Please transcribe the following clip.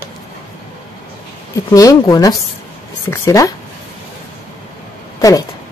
2 جوه نفس السلسلة، 3.